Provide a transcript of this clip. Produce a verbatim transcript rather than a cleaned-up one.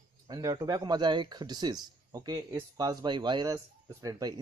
And uh, tobacco mosaic disease, okay, is caused by virus, spread by.